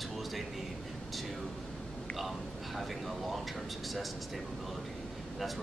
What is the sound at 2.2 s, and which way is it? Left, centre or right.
Speech, centre.